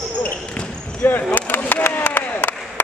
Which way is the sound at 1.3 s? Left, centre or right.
Left.